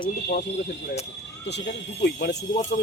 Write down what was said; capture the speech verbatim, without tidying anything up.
কিন্তু পড়াশোনাতে ফেল করে গেছে। তো সেক্ষেত্রে দুটোই, মানে শুধুমাত্র আমি।